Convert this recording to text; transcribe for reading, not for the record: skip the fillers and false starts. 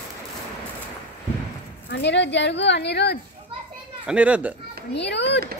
అనిరుద్ జరుగు, అనిరుద్. అనిరుద్. అనిరుద్.